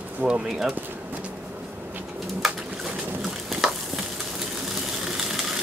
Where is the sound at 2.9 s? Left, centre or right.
Right.